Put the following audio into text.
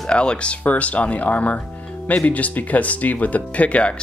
Alex first on the armor, maybe just because Steve with the pickaxe.